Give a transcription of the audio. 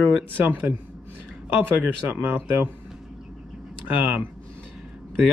It, something. I'll figure something out though. The